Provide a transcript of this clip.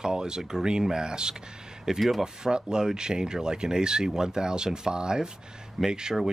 Call is a green mask. If you have a front load changer like an AC1005, make sure when